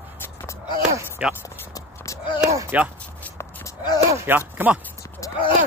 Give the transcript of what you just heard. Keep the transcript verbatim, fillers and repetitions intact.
Yeah. Yeah. Yeah, come on.